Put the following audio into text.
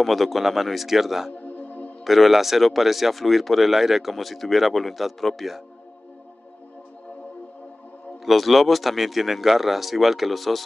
Cómodo con la mano izquierda, pero el acero parecía fluir por el aire como si tuviera voluntad propia. Los lobos también tienen garras, igual que los osos.